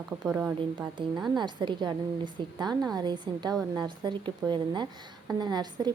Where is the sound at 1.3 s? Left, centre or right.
Centre.